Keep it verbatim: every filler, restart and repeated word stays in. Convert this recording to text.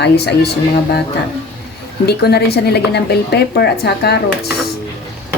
Ayos-ayos yung mga bata. Hindi ko na rin siya nilagyan ng bell pepper at saka carrots.